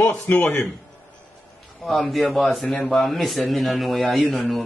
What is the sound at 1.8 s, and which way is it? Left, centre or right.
A man's voice, centre.